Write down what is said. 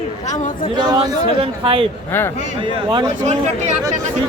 0175 হ্যাঁ। 12।